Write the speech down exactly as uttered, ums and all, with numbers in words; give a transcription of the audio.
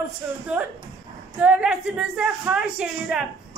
Uçurdun. Dövlətimizdən xahiş edirəm.